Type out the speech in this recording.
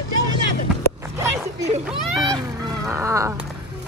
Esquece, filho. Ah.